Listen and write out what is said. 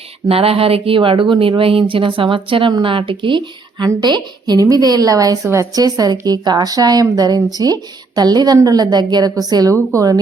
నరహరికి వడుగు నిర్వహించిన సంవత్సరం నాటికి అంటే 8 ఏళ్ల వయసు వచ్చేసరికి కాషాయం ధరించి తల్లిదండ్రుల దగ్గరకు సెలవుకొని.